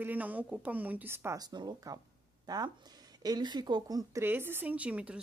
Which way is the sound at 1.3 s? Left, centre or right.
Right.